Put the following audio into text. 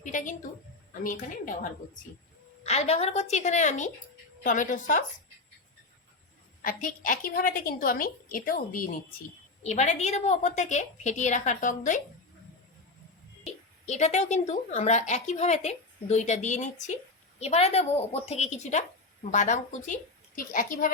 এটা কিন্তু আমি এখানে ব্যবহার করছি। আর ব্যবহার করছি এখানে আমি টমেটো সস। আর ঠিক একইভাবেতে কিন্তু আমি এতেও দিয়ে নিচ্ছি। এবারে দিয়ে দেবো ওপর থেকে ফেটিয়ে রাখা টক দই। এটাতেও কিন্তু আমরা একইভাবেতে দইটা দিয়ে নিচ্ছি। এবারে দেবো ওপর থেকে কিছুটা বাদাম কুচি। ঠিক একইভাবে।